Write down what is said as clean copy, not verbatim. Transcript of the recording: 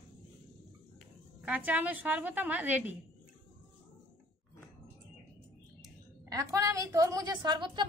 কাঁচা আমের শরবত আমার রেডি। এখন আমি তরমুজের শরবতটা